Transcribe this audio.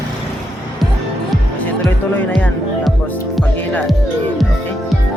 Kasi tuloy-tuloy na yan. Tapos paghila, okay.